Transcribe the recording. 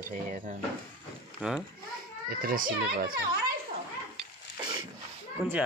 हेर न। यत्रो सिलो भएछ। कुन चाहिँ?